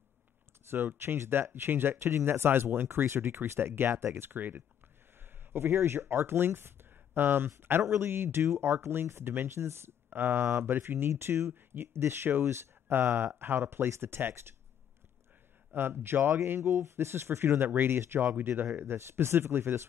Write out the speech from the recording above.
So changing that size will increase or decrease that gap that gets created. Over here is your arc length. I don't really do arc length dimensions, but if you need to, this shows how to place the text. Jog angle. This is for if you're doing that radius jog we did that specifically for this.